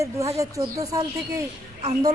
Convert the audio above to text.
2014 সাল থেকেই আন্দোলন।